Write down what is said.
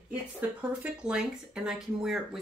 It's the perfect length and I can wear it with